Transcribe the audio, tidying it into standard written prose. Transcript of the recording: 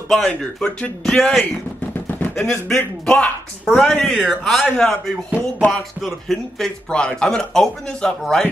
Binder. But today, in this big box right here, I have a whole box filled of Hidden Fates products. I'm going to open this up right